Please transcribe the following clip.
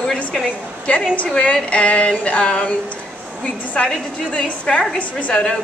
We're just going to get into it, and we decided to do the asparagus risotto.